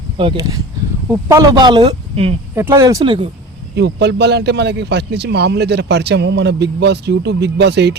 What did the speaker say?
Okay. Uppal Balu ఎట్లా తెలుసు నీకు? ఈ ఉప్పల్ బాలు అంటే మనకి ఫస్ట్ నుంచి మామూలుగా జర పరిచయము. మన big boss YouTube big boss 8.